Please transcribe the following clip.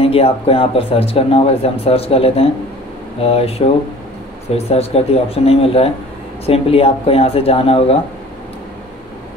कि आपको यहाँ पर सर्च करना होगा। जैसे हम सर्च कर लेते हैं show, sorry, search करते ऑप्शन नहीं मिल रहा है। सिंपली आपको यहाँ से जाना होगा।